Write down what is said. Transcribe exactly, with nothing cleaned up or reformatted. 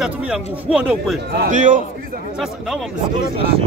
Tumia nguvu. Huo ndio ukweli. Ndio. Sasa naomba msikilize.